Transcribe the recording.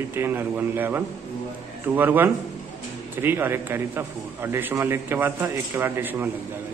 10 और 1 11, 2 और 1 3 और एक कैरी था 4, और डेसिमल एक के बाद था, एक के बाद डेसिमल लग जाएगा।